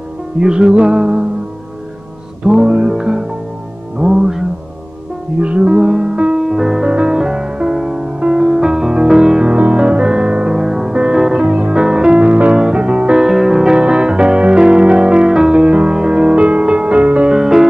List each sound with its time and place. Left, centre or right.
0.4 s music: centre
2.4 s music: centre
5.4 s music: right
6.4 s music: centre; by 17.3 s right
17.3 s music: centre